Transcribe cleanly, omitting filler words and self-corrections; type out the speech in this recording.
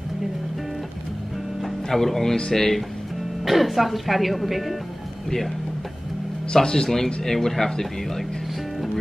Yeah. I would only say sausage patty over bacon? Yeah. Sausage links, it would have to be like